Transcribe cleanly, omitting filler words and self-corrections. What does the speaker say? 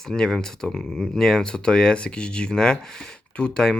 Nie wiem, co to jest, jakieś dziwne. Tutaj.